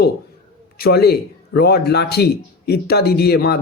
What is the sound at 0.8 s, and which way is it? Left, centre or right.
Speech, left.